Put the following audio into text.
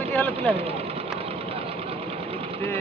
হলে তুলে।